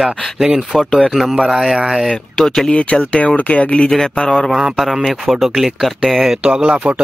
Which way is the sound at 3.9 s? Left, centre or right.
Centre.